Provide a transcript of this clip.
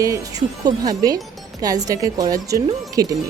সূক্ষ্মভাবে কাজটাকে করার জন্য কেটে নিই।